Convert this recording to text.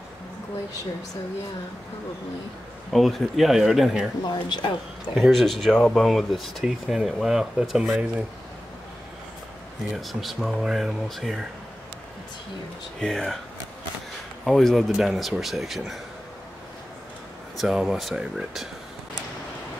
Glacier, so yeah, probably. Oh, look at, yeah, right down here. Large. Oh, there. And here's its jawbone with its teeth in it. Wow, that's amazing. You got some smaller animals here. It's huge. Yeah. Always love the dinosaur section. It's all my favorite.